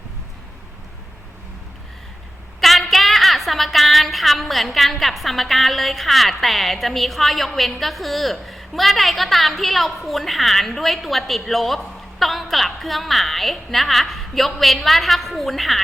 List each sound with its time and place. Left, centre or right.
2.6 s a woman's voice: centre